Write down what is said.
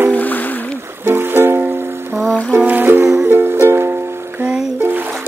Upon that great.